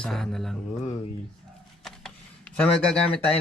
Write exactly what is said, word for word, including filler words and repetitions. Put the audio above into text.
Sahan na lang. Uy. So magagamit tayo.